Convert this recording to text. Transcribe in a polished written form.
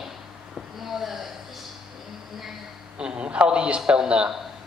Mother is Na. How do you spell Na?